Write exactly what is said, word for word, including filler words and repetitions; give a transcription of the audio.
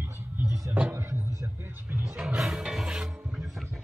пятьдесят два шестьдесят пять пятьдесят.